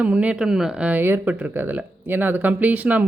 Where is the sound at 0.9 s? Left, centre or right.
Right.